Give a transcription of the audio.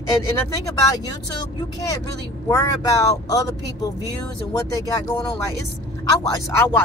And the thing about YouTube, you can't really worry about other people's views and what they got going on. Like, I watch.